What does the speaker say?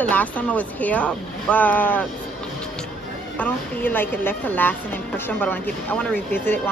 The last time I was here, but I don't feel like it left a lasting impression, but I want to revisit it.